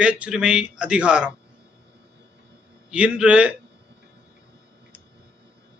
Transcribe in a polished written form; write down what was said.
பேச்சுரிமை அதிகாரம். இன்று.